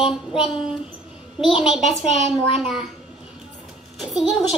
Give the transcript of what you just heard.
When me and my best friend Moana, sige mo siya.